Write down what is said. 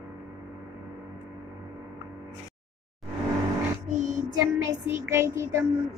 जब मैं सीख गई थी तो।